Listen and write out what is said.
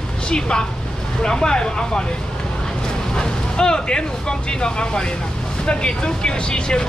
400，有人买无红白莲？2.5公斤哦，红白莲啊，转去煮姜丝清。